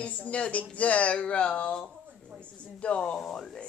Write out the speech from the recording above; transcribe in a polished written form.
Snooty girl. Darling.